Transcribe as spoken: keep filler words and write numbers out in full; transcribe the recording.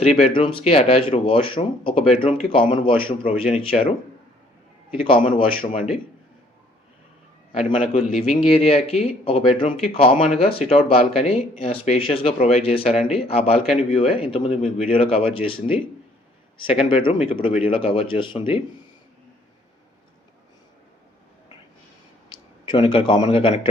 Three బెడ్రూమ్స్కి attached washroom, ఒక బెడ్రూమ్కి common washroom provision ఇచ్చారు. ఇది కామన్ వాష్రూమ్ అండి. అండ్ మనకు లివింగ్ ఏరియాకి ఒక బెడ్రూమ్కి కామన్గా సిట్అవుట్ బాల్కనీ స్పేషియస్గా ప్రొవైడ్ చేశారండి. ఆ బాల్కనీ వ్యూవే ఇంతకుముందు మీకు వీడియోలో కవర్ చేసింది. సెకండ్ బెడ్రూమ్ మీకు ఇప్పుడు వీడియోలో కవర్ చేస్తుంది. చూడండి, ఇక్కడ కామన్గా కనెక్టెడ్.